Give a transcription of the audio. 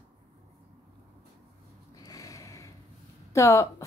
To.